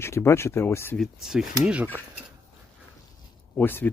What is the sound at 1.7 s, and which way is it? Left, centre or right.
Speech, right.